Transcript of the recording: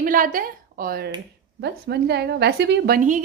मिलाते हैं और बस बन जाएगा। वैसे भी बन ही।